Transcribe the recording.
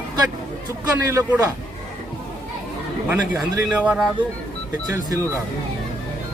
ఒక్క చుక్క నీళ్ళు కూడా మనకి హంద్రీనీవా రాదు, హెచ్ఎల్సీలు రాదు.